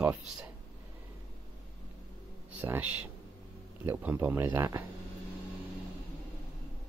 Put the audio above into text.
Sash, little pom-pom on his hat.